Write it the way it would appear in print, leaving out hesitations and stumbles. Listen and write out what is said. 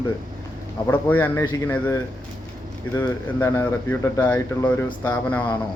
അവിടെ പോയി അന്വേഷിക്കണം, ഇത് എന്താണ് റെപ്യൂട്ടഡ് ആയിട്ടുള്ള ഒരു സ്ഥാപനമാണോ.